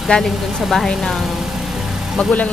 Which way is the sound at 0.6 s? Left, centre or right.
Centre.